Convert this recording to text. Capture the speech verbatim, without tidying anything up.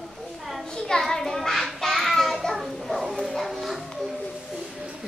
She got it.